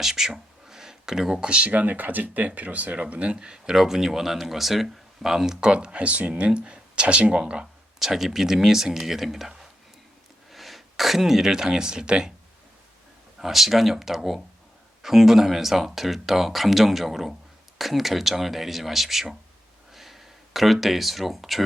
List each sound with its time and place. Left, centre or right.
0.0 s speech: centre
7.9 s speech: centre
13.4 s speech: centre
19.9 s a sound: centre
20.8 s speech: centre